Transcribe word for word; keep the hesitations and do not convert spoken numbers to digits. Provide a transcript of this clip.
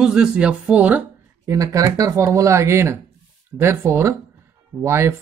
Use this F four in a corrector formula again. Therefore, y.